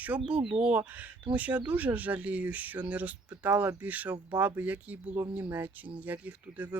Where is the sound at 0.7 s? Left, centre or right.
Right.